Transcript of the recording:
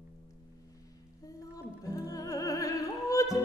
La belle.